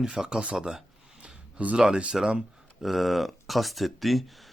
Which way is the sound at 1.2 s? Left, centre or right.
Right.